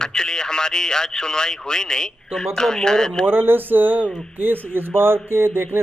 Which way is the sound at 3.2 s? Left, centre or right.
Right.